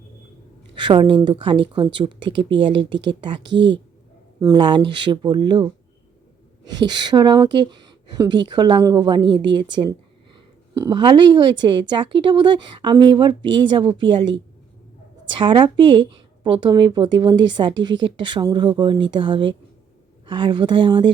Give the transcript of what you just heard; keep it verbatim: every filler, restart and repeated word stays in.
স্বর্ণেন্দু খানিকক্ষণ চুপ থেকে পিয়ালির দিকে তাকিয়ে ম্লান হেসে বলল, ঈশ্বর আমাকে বিকলাঙ্গ বানিয়ে দিয়েছেন। ভালোই হয়েছে, চাকরিটা বোধহয় আমি এবার পেয়ে যাব পিয়ালি। ছাড়া পেয়ে প্রথমে প্রতিবন্ধীর সার্টিফিকেটটা সংগ্রহ করে নিতে হবে। আর বোধহয় আমাদের।